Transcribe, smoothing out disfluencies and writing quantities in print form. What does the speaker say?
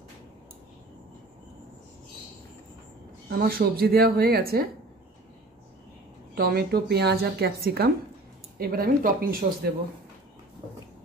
আমার সবজি দেওয়া হয়ে গেছে, টমেটো, পেঁয়াজ আর ক্যাপসিকাম। এবার আমি টপিং সস দেব।